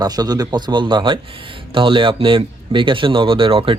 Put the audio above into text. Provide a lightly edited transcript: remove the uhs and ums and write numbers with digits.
আসা যদি পসিবল না হয় তাহলে আপনি বিকাশে, নগদে, রকেট।